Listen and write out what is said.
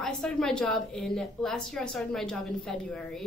I started my job last year I started my job in February.